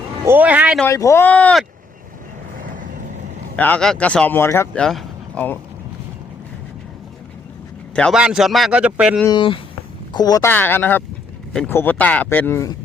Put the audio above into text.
โอ้ยให้หน่อยโพด เอาก็กระสอบหมดครับเดี๋ยวเอา แถวบ้านส่วนมากก็จะเป็น คูโบต้ากันนะครับ เป็นคูโบต้าเป็น